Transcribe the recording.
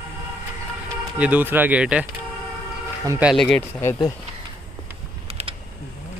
ये दूसरा गेट है, हम पहले गेट से आए थे।